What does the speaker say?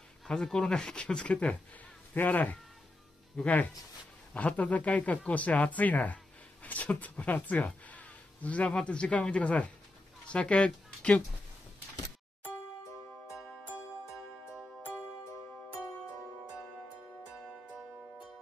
風邪コロナに気をつけて、手洗い、うがい、暖かい格好して暑いね。ちょっとこれ暑いわ。それじゃあまた時間を見てください。鮭キュッ。